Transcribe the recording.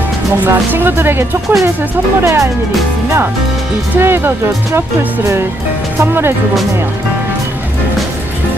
뭔가 친구들에게 초콜릿을 선물해야 할 일이 있으면 이 Trader Joe Truffles를 선물해주곤 해요.